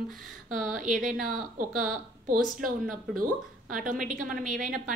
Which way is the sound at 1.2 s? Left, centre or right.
Right.